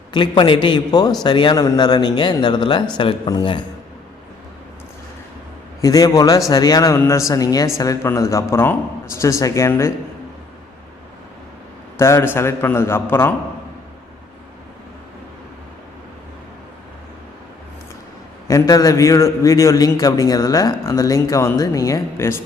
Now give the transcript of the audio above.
Click பண்ணிவிட்டு இப்போது சரியான வின்னரை நீங்கள் இந்த இடத்துல செலக்ட் பண்ணுங்கள். இதே போல் சரியான வின்னர்ஸை நீங்கள் செலக்ட் பண்ணதுக்கப்புறம் first, second, third select பண்ணதுக்கப்புறம் enter the video link அப்படிங்கிறதுல அந்த லிங்க்கை வந்து நீங்கள் பேஸ்ட்.